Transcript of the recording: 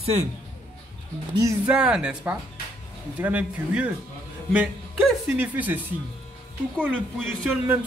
5. Bizarre, n'est-ce pas? Je dirais même curieux. Mais que signifie ce signe? Pourquoi on le positionne même?